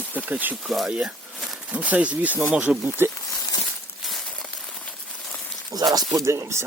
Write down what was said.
Таке чекає. Ну, це, звісно, може бути. Зараз подивимося.